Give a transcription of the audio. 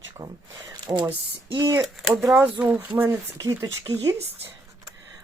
Ось. І одразу в мене квіточки є.